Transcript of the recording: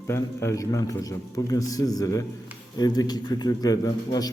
Ben Ercüment Hoca. Bugün sizlere evdeki kötülüklerden ulaşmak